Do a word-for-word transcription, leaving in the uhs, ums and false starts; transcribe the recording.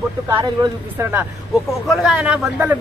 బొట్టు కారేది కూడా చూపిస్తారన్న. ఒక్కొక్కరుగా ఆయన వందల.